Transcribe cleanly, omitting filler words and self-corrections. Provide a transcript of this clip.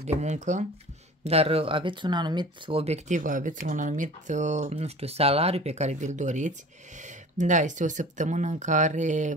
De muncă, dar aveți un anumit obiectiv, aveți un anumit, nu știu, salariu pe care vi-l doriți. Da, este o săptămână în care